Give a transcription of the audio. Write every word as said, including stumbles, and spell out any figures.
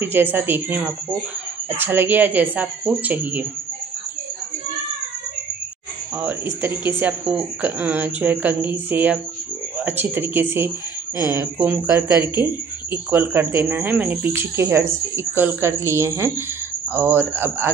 फिर जैसा देखने में आपको अच्छा लगे या जैसा आपको चाहिए। और इस तरीके से आपको जो है कंघी से या अच्छी तरीके से कोम कर करके इक्वल कर देना है। मैंने पीछे के हेयर्स इक्वल कर लिए हैं और अब।